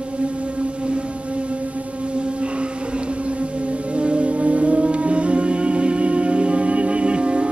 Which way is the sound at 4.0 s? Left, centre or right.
Right.